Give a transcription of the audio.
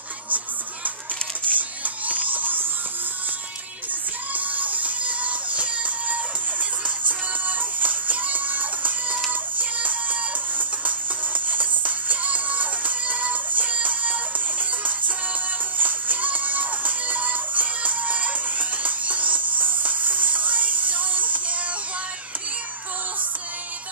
I just can't get you off my mind. 'Cause your love, your love, your love is my drug. Your love, your love, your love. I said your love, your love, your love is my drug. Your love, your love, your love. I don't care what people say.